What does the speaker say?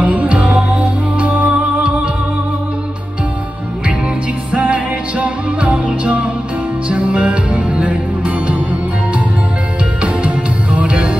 Nguyên chiếc xe trong nong tròn chẳng mới lên.